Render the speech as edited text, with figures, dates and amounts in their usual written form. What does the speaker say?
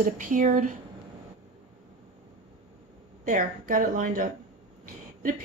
It appeared, there, got it lined up. It